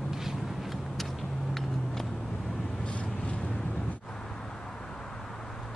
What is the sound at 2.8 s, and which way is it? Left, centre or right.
Vehicle, left.